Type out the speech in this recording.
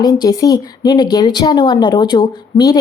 చేసి నేను గెలిచాను అన్న రోజు మీరే.